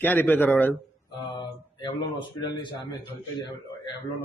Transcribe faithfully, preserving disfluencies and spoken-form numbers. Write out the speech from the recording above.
ક્યાં રિપેર કરાવડાવ્યું? અ, એવલોન હોસ્પિટલની સામે, થલતેજ એવ- એવલોન.